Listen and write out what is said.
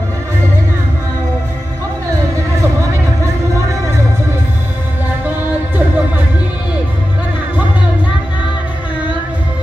นะคะจะได้นำเอาคบเพลิงนะคะส่งมอบให้กับท่านผู้ว่าราชการจังหวัดสุรินทร์แล้วก็จุดลงไปที่กระถางคบเพลิงด้านหน้านะคะ